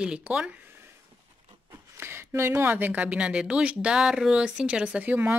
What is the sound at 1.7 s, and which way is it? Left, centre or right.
Speech, right.